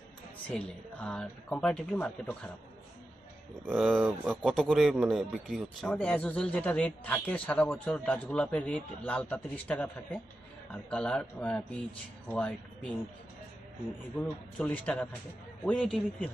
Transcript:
সেলে, আর কম্পারেটিভলি মার্কেটও খারাপ। কত করে মানে বিক্রি হচ্ছে? আমাদের অ্যাজ ইউজুয়াল যেটা রেট থাকে সারা বছর, ডাচ গোলাপের রেট লালটা 30 টাকা থাকে, আর colour pitch, white, pink এগুলো 40 টাকা থাকে, ওই রেটই বিক্রি হয়।